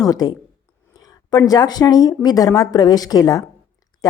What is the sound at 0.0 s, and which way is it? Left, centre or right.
Speech, left.